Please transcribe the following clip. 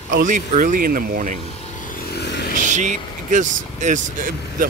I'll leave early in the morning. Because the